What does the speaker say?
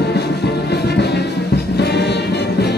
(no speech)